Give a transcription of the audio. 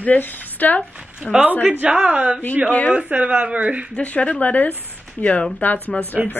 This stuff. Oh, good job. Thank you. She almost said a bad word. The shredded lettuce. Yo, that's most effort.